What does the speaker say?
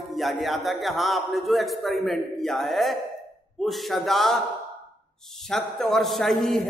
किया गया था कि हाँ, आपने जो एक्सपेरिमेंट किया है वो सदा सत्य और सही।